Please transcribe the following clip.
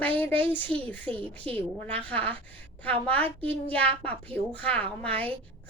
ไม่ได้ฉีดสีผิวนะคะ ถามว่ากินยาปรับผิวขาวไหม